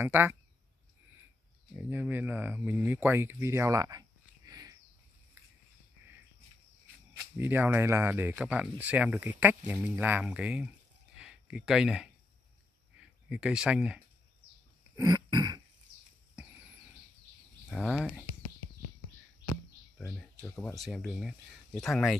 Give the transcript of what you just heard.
Sáng tác. Nên là mình mới quay cái video lại. Video này là để các bạn xem được cái cách để mình làm cái cây này, cái cây xanh này. Đấy. Đây này, cho các bạn xem đường nét. Cái thằng này.